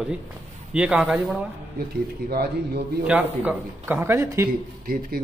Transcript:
जी ये कहाँ का जी बना हुआ है? ये थीत की का जी, यो भी क्या कहाँ का जी? थीत की।